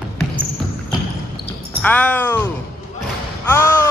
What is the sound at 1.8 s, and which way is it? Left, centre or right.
Speech, centre.